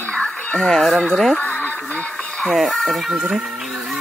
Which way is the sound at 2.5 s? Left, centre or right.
Centre.